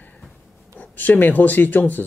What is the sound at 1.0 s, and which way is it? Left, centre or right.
Speech, left.